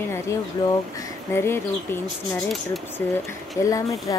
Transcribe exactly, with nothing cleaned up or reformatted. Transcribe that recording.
நிறைய வ்ளாக், நிறைய ரூட்டீன்ஸ், நிறைய ட்ரிப்ஸு எல்லாமே ட்ரா.